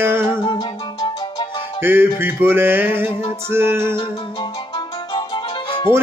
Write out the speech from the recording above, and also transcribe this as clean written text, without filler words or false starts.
Et puis Paulette. On